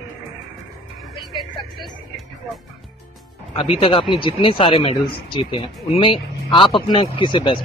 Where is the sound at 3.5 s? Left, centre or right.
Left.